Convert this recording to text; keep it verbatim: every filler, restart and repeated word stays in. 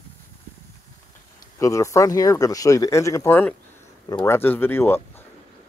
Go to the front here. We're gonna show you the engine compartment. We're gonna wrap this video up.